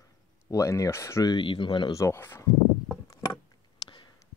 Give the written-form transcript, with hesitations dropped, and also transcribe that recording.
letting air through even when it was off.